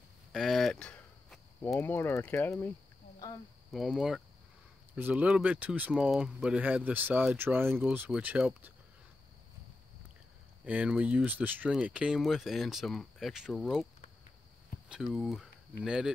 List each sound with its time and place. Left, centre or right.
0.3 s speech: centre
3.7 s speech: centre
10.6 s speech: centre
14.7 s a sound: left
15.1 s speech: centre